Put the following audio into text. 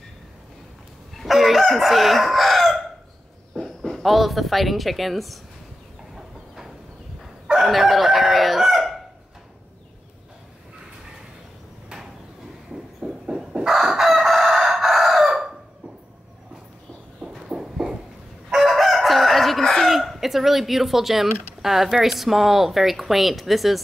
Here you can see all of the fighting chickens in their little areas. So as you can see, it's a really beautiful gym, very small, very quaint. This is